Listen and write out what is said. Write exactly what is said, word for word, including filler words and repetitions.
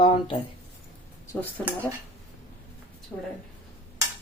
బాగుంటుంది. చూస్తున్నారా? చూడండి.